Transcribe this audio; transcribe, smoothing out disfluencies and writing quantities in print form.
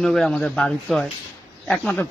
করে আমাদের বাড়িতে হয় একমাত্র।